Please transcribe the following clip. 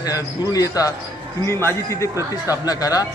दुरून येता, तुम्ही माझी तिथे प्रतिष्ठापना करा.